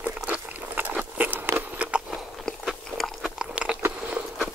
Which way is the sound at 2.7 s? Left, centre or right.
Centre.